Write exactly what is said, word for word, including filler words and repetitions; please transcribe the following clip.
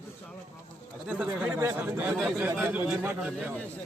అదే sir, speed బ్రేకర్లు.